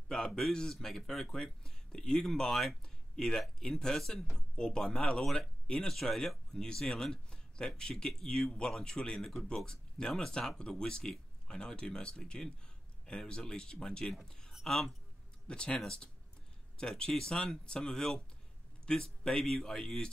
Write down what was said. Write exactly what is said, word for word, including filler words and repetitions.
Uh, boozers, make it very quick, that you can buy either in person or by mail order in Australia or New Zealand that should get you well and truly in the good books. Now I'm gonna start with a whiskey. I know I do mostly gin, and there is at least one gin. Um, the Tanist. So Chief's Son, Somerville. This baby I used